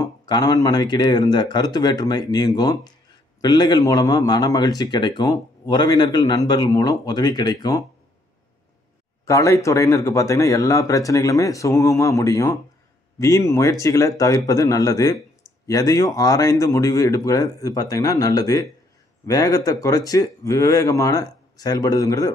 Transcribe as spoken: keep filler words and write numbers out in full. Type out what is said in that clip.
கணவன் மனைவிக்கிடையே இருந்த கருத்து வேற்றுமை நீங்கும். பிள்ளைகள் மூலமாக மன மகிழ்ச்சி கிடைக்கும். உறவினர்கள் நண்பர்கள் மூலம் உதவி கிடைக்கும். கலைத்துறையினருக்கு பார்த்தீங்கன்னா எல்லா பிரச்சனைகளுமே சுமூகமாக முடியும். வீண் முயற்சிகளை தவிர்ப்பது நல்லது. எதையும் ஆராய்ந்து முடிவு எடுப்பது பார்த்தீங்கன்னா நல்லது. வேகத்தை குறைச்சி விவேகமான செயல்படுதுங்கிறது.